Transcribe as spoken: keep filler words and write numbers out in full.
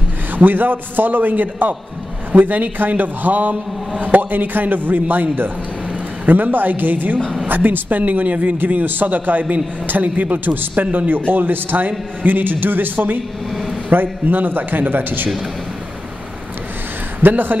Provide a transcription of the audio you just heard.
Without following it up with any kind of harm or any kind of reminder. Remember I gave you? I've been spending on you, I've been giving you sadaqah, I've been telling people to spend on you all this time. You need to do this for me. Right? None of that kind of attitude. Then the Khalifa